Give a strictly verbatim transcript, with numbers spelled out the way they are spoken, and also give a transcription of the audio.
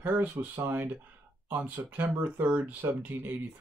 Paris was signed on September third, seventeen eighty-three.